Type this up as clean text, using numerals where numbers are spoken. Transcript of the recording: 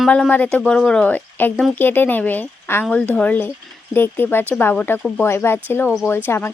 লম্বা লম্বা এত বড় বড়, একদম কেটে নেবে আঙুল ধরলে। দেখতে পাচ্ছ বাবুটা খুব ভয় পাচ্ছিল, ও বলছে আমাকে।